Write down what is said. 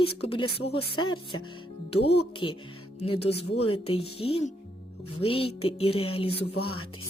Біля свого серця, доки не дозволите їм вийти і реалізуватися.